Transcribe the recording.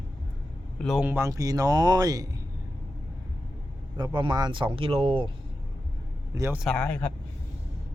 ลงบางพลีน้อย แล้วประมาณ 2 กิโล เลี้ยวซ้ายครับ